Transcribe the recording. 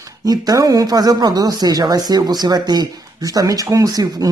Então, vamos fazer o produto, ou seja, você vai ter justamente como se